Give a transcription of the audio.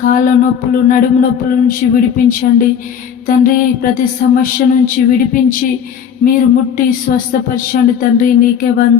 కాళ్ళ నొప్పులు, నడుము నొప్పుల నుంచి విడిపించండి తండ్రి. ప్రతి సమస్య నుంచి విడిపించి మీరు ముట్టి స్వస్థపరచండి తండ్రి. నీకే వందనాలు.